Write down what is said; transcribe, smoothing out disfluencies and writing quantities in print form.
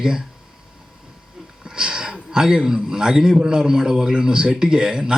ಹಾಗೆ ನಾಗಿಣಿ ಭರಣ ಅವ್ರು ಮಾಡುವಾಗಲೂ ಸೆಟ್ಗೆ.